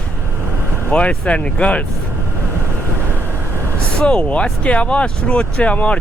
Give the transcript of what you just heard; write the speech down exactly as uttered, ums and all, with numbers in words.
Boys and girls. So আজকে আবার শুরু হচ্ছে আমার।